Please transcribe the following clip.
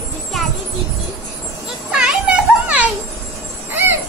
ଚାଲି।